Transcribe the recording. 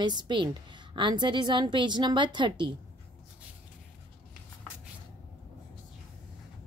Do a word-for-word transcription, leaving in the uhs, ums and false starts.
S Paint. Answer is on page number thirty.